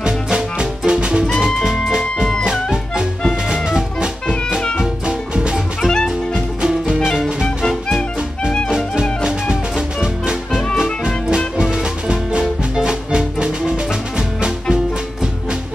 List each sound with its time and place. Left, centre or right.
0.0 s music: right
5.0 s music: right
5.8 s music: centre
9.2 s music: centre